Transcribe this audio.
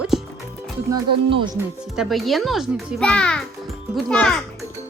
Тут треба ножниці. Тебе є ножниці, Іван? Да. Будь ласка.